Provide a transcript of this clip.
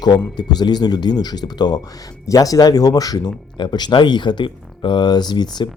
типу залізною людиною, щось типу того. Я сідаю в його машину, починаю їхати звідси.